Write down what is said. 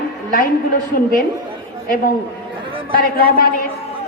লাইনগুলো শুনবেন এবং তারেক রহমানের।